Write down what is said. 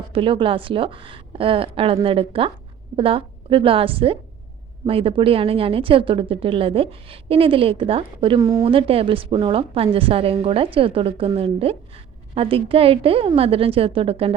കപ്പിലോ ഗ്ലാസ്സിലോ അളന്നെടുക്കുക. അപ്പോൾ ഇതാ ഒരു ഗ്ലാസ് മൈദപ്പൊടിയാണ് ഞാൻ ചേർത്ത് കൊടുത്തിട്ടുള്ളത്. ഇനി ഇതിലേക്ക് ഇതാ ഒരു 3 ടേബിൾ സ്പൂണോളം പഞ്ചസാരയും കൂടെ ചേർത്ത് കൊടുക്കുന്നുണ്ട്. അധികമായിട്ട് മധുരം ചേർത്ത് കൊടുക്കേണ്ട.